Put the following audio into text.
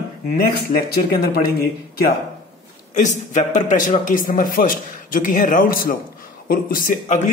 Next lecture के अंदर पढ़ेंगे क्या, इस वेपर प्रेशर का case number first जो कि है राउल्ट्स लॉ, और उससे अगली।